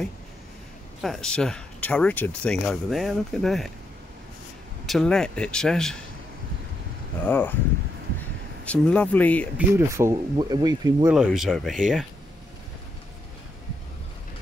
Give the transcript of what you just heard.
That's a turreted thing over there. Look at that. To let, it says. Oh, some lovely, beautiful weeping willows over here.